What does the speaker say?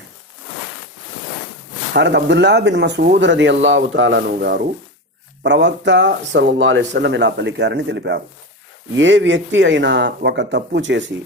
Hazrat Abdullah bin Masood రదియల్లాహు తాలాను గారు ప్రవక్త సల్లల్లాహు అలైహి వసల్లం ఇలా పలికారని తెలిపారు. ఏ వ్యక్తి అయినా ఒక తప్పు చేసి